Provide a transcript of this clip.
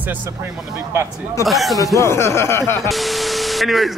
Says Supreme on the big batty. The button as well. Anyways,